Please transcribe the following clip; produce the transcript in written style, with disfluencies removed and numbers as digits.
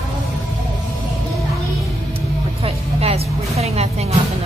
Guys, we're cutting that thing off in the